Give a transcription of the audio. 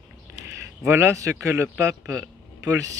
Voilà ce que le pape Paul